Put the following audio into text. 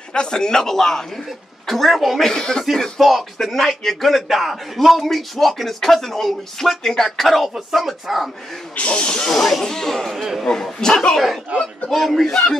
That's another lie. Career won't make it to see this far, cause the night you're gonna die. Lil Meech walking his cousin home, he slipped and got cut off for summertime. Lil Meech.